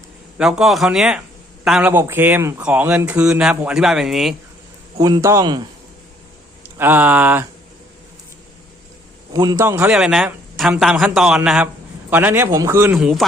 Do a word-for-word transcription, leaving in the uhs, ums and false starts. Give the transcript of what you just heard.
แล้วก็คราวเนี้ยตามระบบเคลมขอเงินคืนนะครับ ผมอธิบายแบบนี้ คุณต้อง อ่า คุณต้องเขาเรียกอะไรนะทำตามขั้นตอนนะครับ ก่อนหน้านี้ผมคืนหูฟัง